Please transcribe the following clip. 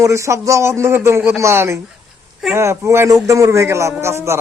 মরে সব দেওয়া বন্ধ করে দেবো কোত মানি। হ্যাঁ, পুঙ্গাই নোক দে মোর ভেগেলা বোকা।